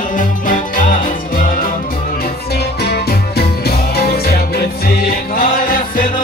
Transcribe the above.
Împăcați la mulți ani. Dragostea, frăție, calea se.